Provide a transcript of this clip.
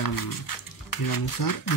Que vamos a usar.